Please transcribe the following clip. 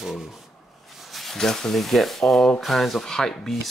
We'll definitely get all kinds of hype beast